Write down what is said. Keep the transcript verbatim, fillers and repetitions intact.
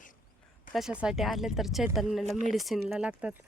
कशासाठी आले तर चैतन्याला मेडिसिनला लागतात.